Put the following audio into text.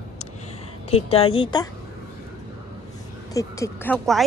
Thịt gì ta? Thịt heo quay.